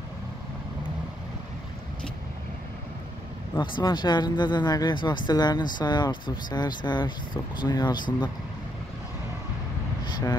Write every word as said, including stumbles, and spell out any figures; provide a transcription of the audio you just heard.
Naxçıvan şəhərində də nəqliyyat vasitələrinin sayı artıb. Səhər-səhər doqquzun yarısında şəhər.